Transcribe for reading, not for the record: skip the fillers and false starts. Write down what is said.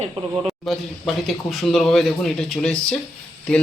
এরপর গরম বাটিতে খুব সুন্দরভাবে দেখুন এটা চলে এসছে। তেল।